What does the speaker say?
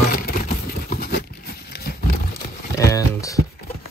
And